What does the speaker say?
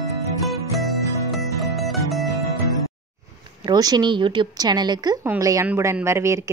Roshini YouTube சேனலுக்கு உங்களை அன்புடன் வரவேற்கிறேன்.